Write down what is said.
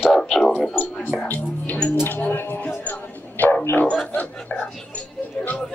Dal Repubblica. Dal Repubblica.